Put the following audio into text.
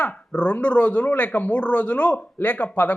2 రోజులు లేక 3 రోజులు లేక 11.